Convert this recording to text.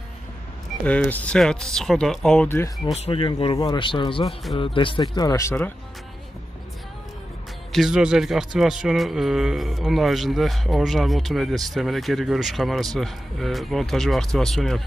Seat, Skoda, Audi, Volkswagen grubu araçlarınıza destekli araçlara. Gizli özellik aktivasyonu, onun haricinde orijinal multimedya sistemine geri görüş kamerası montajı ve aktivasyonu yapıyoruz.